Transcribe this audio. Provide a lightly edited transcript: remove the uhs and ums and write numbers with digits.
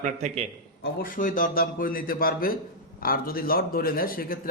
আপনার থেকে? অবশ্যই দরদাম করে নিতে পারবে। আর যদি লট ধরে নেয় সেক্ষেত্রে।